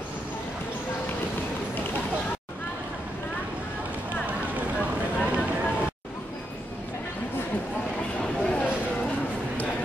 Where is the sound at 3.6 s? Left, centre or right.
Right.